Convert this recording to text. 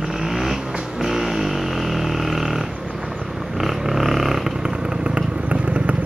(no speech)